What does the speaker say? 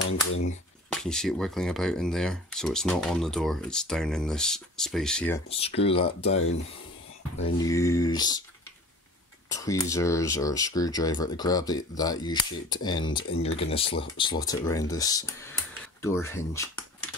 Angling. Can you see it wiggling about in there? So it's not on the door, it's down in this space here. Screw that down, then use tweezers or a screwdriver to grab that U-shaped end, and you're going to slot it around this door hinge.